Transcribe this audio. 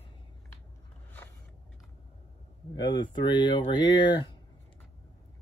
The other three over here.